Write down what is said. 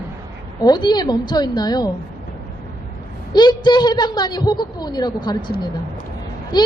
어디에 멈춰 있나요? 일제 해방만이 호국보훈이라고 가르칩니다.